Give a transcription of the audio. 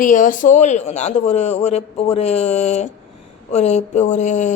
Soul அந்த ஒரு ஒரு ஒரு ஒரு ஒரு.